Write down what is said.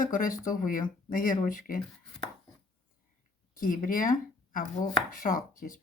Використовую огірочки Кібрія або Шактіс.